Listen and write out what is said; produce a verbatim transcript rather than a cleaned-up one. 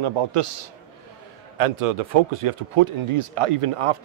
About this and uh, the focus you have to put in these uh, even after.